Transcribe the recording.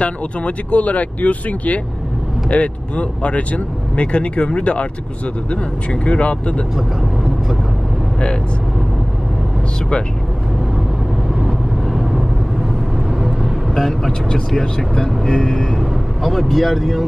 Sen otomatik olarak diyorsun ki evet, bu aracın mekanik ömrü de artık uzadı, değil mi? Çünkü rahatladı. Mutlaka, mutlaka. Evet. Süper. Ben açıkçası gerçekten ama bir yerde.